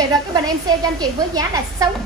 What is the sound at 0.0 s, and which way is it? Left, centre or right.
A woman's voice, centre.